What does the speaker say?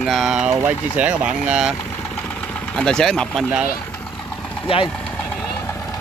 Quay chia sẻ các bạn, anh tài xế mập mình đây.